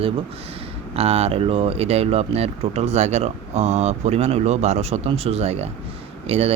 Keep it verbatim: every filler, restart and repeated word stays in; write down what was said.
যাব। আর হলো এটা হলো আপনার টোটাল জায়গার পরিমাণ হলো বারো শতাংশ জায়গা। এটা।